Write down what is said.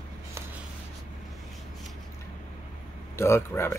Duck, rabbit.